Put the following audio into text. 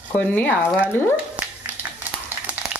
కొన్ని ఆవాలు.